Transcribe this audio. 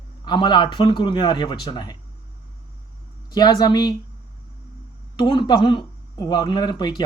आम्हाला आठवण करून देणार हे वचन आहे की आज आम्ही तोंड पाहून वागणाऱ्यांपैकी.